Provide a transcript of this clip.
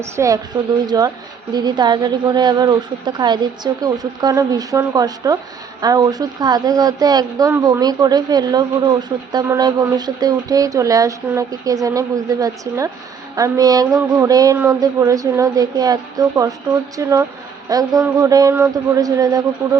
এসছে 102 জ্বর। দিদি তাড়াতাড়ি করে আবার ওষুধটা খাইয়ে দিচ্ছে ওকে। ওষুধ খাওয়ানো ভীষণ কষ্ট, আর ওষুধ খাওয়াতে খাওয়াতে একদম বমি করে ফেললো পুরো। ওষুধটা মনে হয় বমির সাথে উঠেই চলে আসলো নাকি কে জানে, বুঝতে পারছি না। আর মেয়ে একদম ঘোরের মধ্যে পড়েছিল, দেখে এত কষ্ট হচ্ছিলো, একদম ঘোরের মধ্যে পড়েছিল। দেখো পুরো।